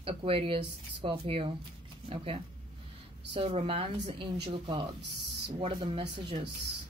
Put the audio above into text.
Aquarius, Scorpio. Okay. So romance angel cards. What are the messages?